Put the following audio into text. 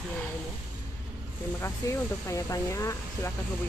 Yang lainnya. Terima kasih untuk tanya-tanya. Silahkan hubungi.